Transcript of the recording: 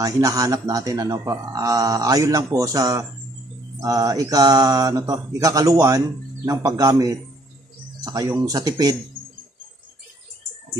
Hinahanap natin, ano pa, ayon lang po sa ikakaluwan ng paggamit saka yung sa tipid.